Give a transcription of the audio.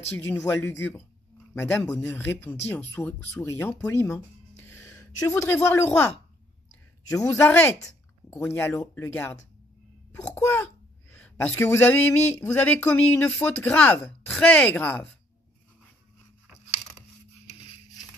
D'une voix lugubre. Madame Bonheur répondit en souriant poliment. Je voudrais voir le roi. Je vous arrête, grogna le garde. Pourquoi? Parce que vous avez commis une faute grave, très grave.